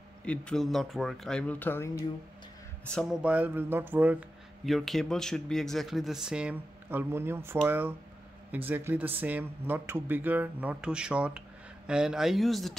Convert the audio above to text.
It will not work. I will telling you, some mobile will not work. Your cable should be exactly the same, aluminum foil exactly the same, not too bigger, not too short. And I use the